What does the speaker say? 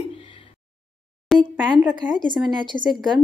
एक पैन रखा है जिसे मैंने अच्छे से गर्म।